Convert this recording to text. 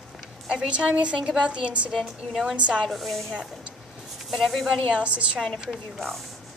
Every time you think about the incident, you know inside what really happened. But everybody else is trying to prove you wrong.